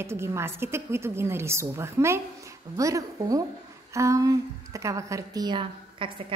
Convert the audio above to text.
Ето ги маските, които ги нарисувахме върху такава хартия, как се